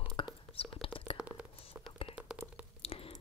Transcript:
Colors? What are the colors? Okay.